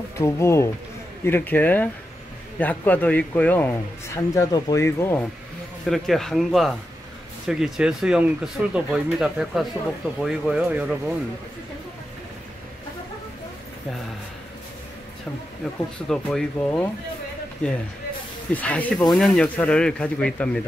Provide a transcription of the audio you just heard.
두부 이렇게 약과도 있고요. 산자도 보이고 그렇게 한과 저기 제수용 그 술도 보입니다. 백화수복도 보이고요, 여러분. 야, 참 국수도 보이고, 예, 이 45년 역사를 가지고 있답니다.